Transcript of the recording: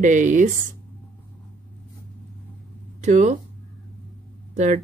Days to 30.